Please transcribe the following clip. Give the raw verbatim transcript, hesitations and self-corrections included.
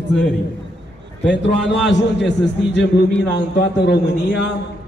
Țării. Pentru a nu ajunge să stingem lumina în toată România,